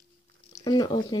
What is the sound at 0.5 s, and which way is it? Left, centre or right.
Speech, centre.